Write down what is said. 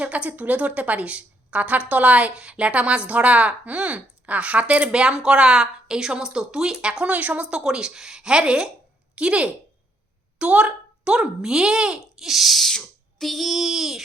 কাছে তুলে ধরতে পারিস। কাঁথার তলায় ল্যাটা মাছ ধরা, হাতের ব্যায়াম করা, এই সমস্ত তুই এখনও এই সমস্ত করিস। হ্যাঁ রে, কী রে, তোর তোর মেয়ে, ইস সত্যি।